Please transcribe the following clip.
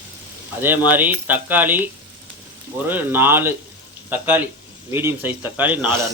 அதே மாதிரி தக்காளி ஒரு 4 தக்காளி, மீடியம் சைஸ் தக்காளி 4.